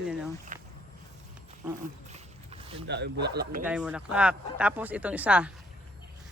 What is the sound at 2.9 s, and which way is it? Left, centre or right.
Speech, right.